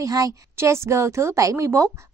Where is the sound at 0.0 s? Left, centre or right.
Right.